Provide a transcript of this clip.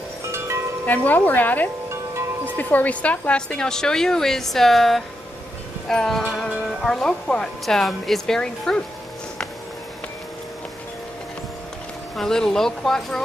And while we're at it, just before we stop, last thing I'll show you is our loquat is bearing fruit. My little loquat